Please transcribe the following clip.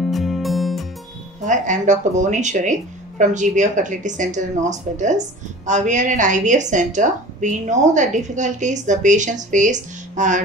Hi, I am Dr. Bhuvaneshwari from GBR Fertility Center and Hospitals. We are an IVF center. We know the difficulties the patients face.